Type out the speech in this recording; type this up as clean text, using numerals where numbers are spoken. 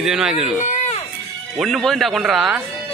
இது வேணுமா? இது வேணுமா? ஒன்று போதும்டா, கொண்டுறா.